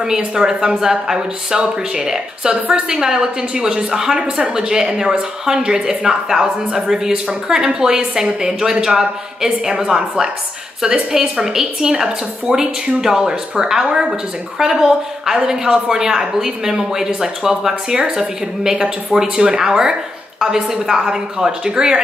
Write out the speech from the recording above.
For me is throw it a thumbs up. I would so appreciate it. So the first thing that I looked into, which is 100% legit, and there was hundreds, if not thousands, of reviews from current employees saying that they enjoy the job, is Amazon Flex. So this pays from $18 up to $42 per hour, which is incredible. I live in California. I believe minimum wage is like 12 bucks here. So if you could make up to 42 an hour, obviously without having a college degree or